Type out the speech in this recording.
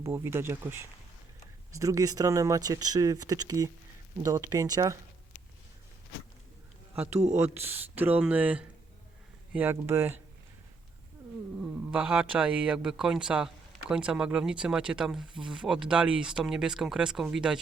Było widać jakoś. Z drugiej strony macie trzy wtyczki do odpięcia. A tu od strony jakby wahacza i jakby końca maglownicy macie tam w oddali z tą niebieską kreską widać.